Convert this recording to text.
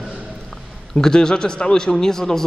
Gdy rzeczy stały się niezrozumiałe,